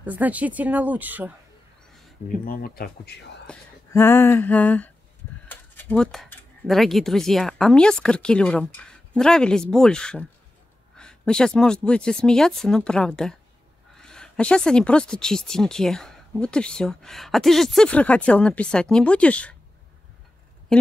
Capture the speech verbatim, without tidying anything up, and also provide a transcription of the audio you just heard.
Значительно лучше. Мне мама так учила. Ага. Вот, дорогие друзья, а мне с кракелюром нравились больше. Вы сейчас, может, будете смеяться, но правда. А сейчас они просто чистенькие. Вот и все. А ты же цифры хотел написать, не будешь?